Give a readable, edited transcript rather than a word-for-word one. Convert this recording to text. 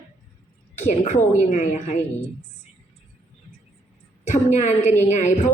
เขียนโครงยังไงอะคะอย่างนี้ ทำงานกันยังไงเพราะ